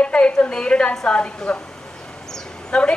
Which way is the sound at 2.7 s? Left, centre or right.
Centre.